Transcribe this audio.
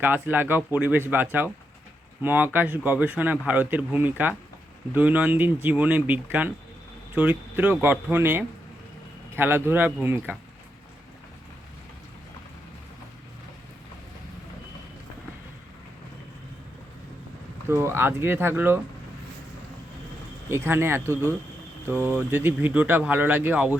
গাছ লাগাও, পরিবেশ বাঁচাও, মহাকাশ গবেষণায় ভারতের ভূমিকা, দৈনন্দিন জীবনে বিজ্ঞান, চরিত্র গঠনে খেলাধুলার ভূমিকা। তো আজকে থাকলো এখানে এত দূর। তো যদি ভিডিওটা ভালো লাগে অবশ্যই।